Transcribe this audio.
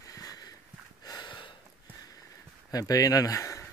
Fandt banerne.